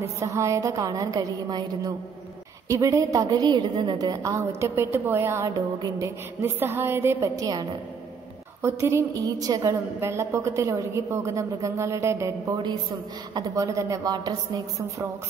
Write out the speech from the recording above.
നിസ്സഹായത കാണാൻ കഴിയുമായിരുന്നു. ഇവിടെ തകഴി എഴുതുന്നത് ആ ഒറ്റപ്പെട്ടു പോയ ആ ഡോഗിന്റെ നിസ്സഹായതയെ പറ്റിയാണ്. ഒത്തിരി ഈച്ചകളും വെള്ളപ്പൊക്കത്തിൽ ഒഴുകിപ്പോകുന്ന മൃഗങ്ങളുടെ ഡെഡ് ബോഡീസും അതുപോലെ തന്നെ വാട്ടർ സ്നേക്സും ഫ്രോഗ്സും.